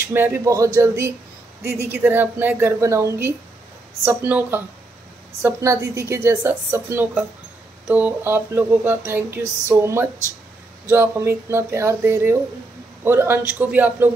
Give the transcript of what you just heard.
मैं भी बहुत जल्दी दीदी की तरह अपना एक घर बनाऊंगी, सपनों का, सपना दीदी के जैसा सपनों का। तो आप लोगों का thank you so much जो आप हमें इतना प्यार दे रहे हो। और अंश को भी आप लोग।